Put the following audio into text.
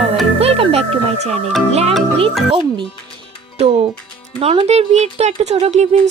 Welcome back to my channel Glam with Ombi. তো ননদের বিয়ের তো একটা ছোটো ক্লিপিংস।